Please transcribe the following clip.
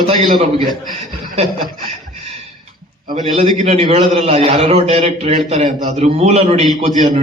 ಗೊತ್ತಾಗಿಲ್ಲ ನಮಗೆ. ಆಮೇಲೆ ಎಲ್ಲದಕ್ಕಿಂತ ನೀವು ಹೇಳಿದ್ರಲ್ಲ, ಯಾರ್ಯಾರೋ ಡೈರೆಕ್ಟರ್ ಹೇಳ್ತಾರೆ ಅಂತ, ಅದ್ರ ಮೂಲ ನೋಡಿ ಇಲ್ಲಿ ಕೂತಿದ್ದಾರೆ ನೋಡಿ.